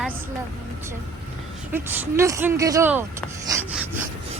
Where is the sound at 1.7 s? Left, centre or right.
Centre.